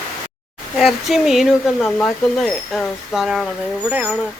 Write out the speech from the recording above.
ഇറച്ചി മീനുമൊക്കെ നന്നാക്കുന്ന സ്ഥലമാണത്. ഇവിടെയാണ്.